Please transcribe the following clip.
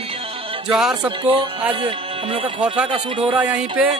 जोहार सबको। आज हम लोग का खोरठा का शूट हो रहा है यहीं पे।